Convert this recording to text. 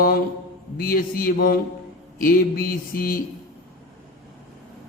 BAC এবং ABC.